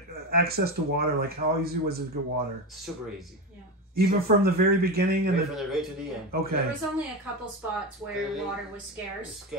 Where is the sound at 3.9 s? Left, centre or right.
Right.